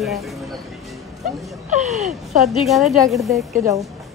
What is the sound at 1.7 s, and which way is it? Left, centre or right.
Speech, centre.